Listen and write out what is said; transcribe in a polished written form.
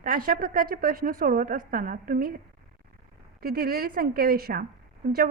तर अशा प्रकारचे प्रश्न सोडवत असताना तुम्ही ती दिलेली संख्यारेषा तुमच्या.